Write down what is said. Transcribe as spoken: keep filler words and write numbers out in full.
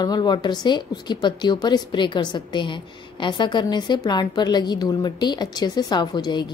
Normal water से उसकी पत्तियों पर स्प्रे कर सकते हैं। ऐसा करने से प्लांट पर लगी धूल मिट्टी अच्छे से साफ हो जाएगी।